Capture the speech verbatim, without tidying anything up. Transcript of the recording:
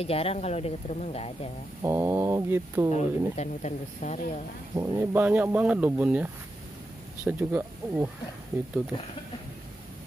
Jarang kalau dekat rumah nggak ada. Oh gitu. Kalau di Ini hutan-hutan besar ya. Oh, ini banyak banget loh Bun ya. Saya juga, wah itu tuh.